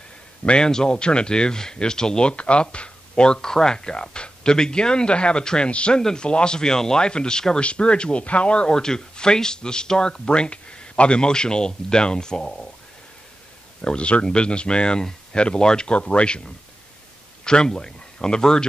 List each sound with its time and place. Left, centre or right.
0.5 s speech: centre
13.7 s speech: left